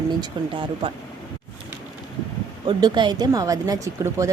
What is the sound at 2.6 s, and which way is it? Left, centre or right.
Speech, centre.